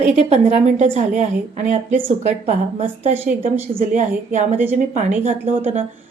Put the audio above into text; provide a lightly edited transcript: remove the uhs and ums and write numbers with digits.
इथे 15 मिनटं झाले आहे आणि आपले सुकट पहा मस्त अशी एकदम शिजली आहे. यामध्ये जे मी पाणी घातलं होतं ना.